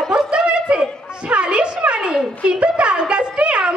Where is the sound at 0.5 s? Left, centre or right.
Right.